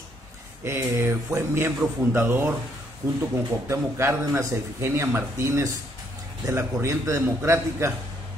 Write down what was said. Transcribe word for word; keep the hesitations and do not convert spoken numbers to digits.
Eh, fue miembro fundador junto con Cuauhtémoc Cárdenas e Ifigenia Martínez de la Corriente Democrática.